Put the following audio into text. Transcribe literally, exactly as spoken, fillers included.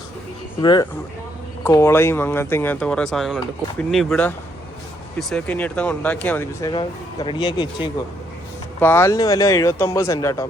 ഇവിടെ കോളയും അങ്ങനത്തെ ഇങ്ങനത്തെ കുറേ സാധനങ്ങളുണ്ട്. പിന്നെ ഇവിടെ പിസയൊക്കെ ഇനി എടുത്തങ്ങ് ഉണ്ടാക്കിയാൽ മതി. പിസയൊക്കെ റെഡിയാക്കി വെച്ചേക്കുവാ. പാലിന് വില എഴുപത്തൊമ്പത് സെന്റ് കേട്ടോ.